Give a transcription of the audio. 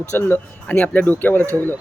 उचललं आणि आपल्या डोक्यावर ठेवलं.